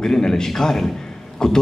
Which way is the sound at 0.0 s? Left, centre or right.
Centre.